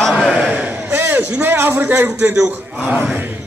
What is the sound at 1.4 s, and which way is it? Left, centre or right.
Speech, right.